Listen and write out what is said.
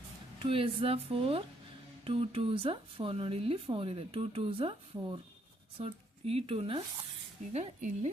Two eights four, two twos four. ನೋಡಿ, ಇಲ್ಲಿ four ಇದೆ. Two twos four. So ಈ ಟೂನ ಈಗ ಇಲ್ಲಿ.